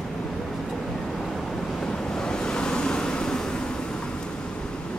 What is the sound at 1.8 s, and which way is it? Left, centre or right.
Vehicle, centre.